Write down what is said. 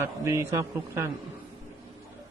สดีครับทุกท่าน